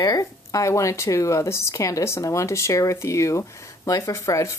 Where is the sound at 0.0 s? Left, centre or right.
Left.